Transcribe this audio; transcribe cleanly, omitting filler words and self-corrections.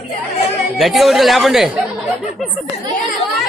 గట్టిగా పట్టుకో, లేపండి.